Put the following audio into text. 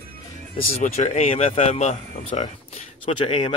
This is what your AM, FM, I'm sorry, it's what your AM,